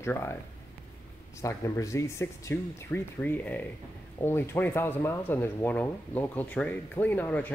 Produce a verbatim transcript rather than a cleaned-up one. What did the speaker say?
Drive. Stock number Z six two three three A. Only twenty thousand miles and there's one owner. Local trade, clean auto check.